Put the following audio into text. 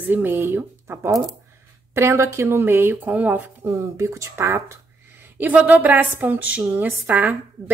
E meio, tá bom? Prendo aqui no meio com um bico de pato. E vou dobrar as pontinhas, tá?